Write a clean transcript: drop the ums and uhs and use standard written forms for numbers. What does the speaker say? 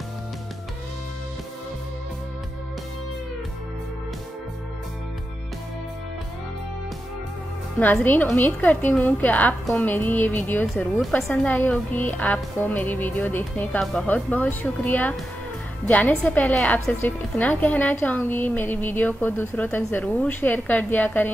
नाज़रीन, उम्मीद करती हूँ कि आपको मेरी ये वीडियो ज़रूर पसंद आई होगी। आपको मेरी वीडियो देखने का बहुत बहुत शुक्रिया। जाने से पहले आपसे सिर्फ इतना कहना चाहूँगी, मेरी वीडियो को दूसरों तक ज़रूर शेयर कर दिया करें।